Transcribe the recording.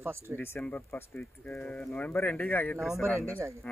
December first week, November ಎಂಡಿಗೆ ಆಗೈತ್ರಿ. November ಎಂಡಿಗೆ.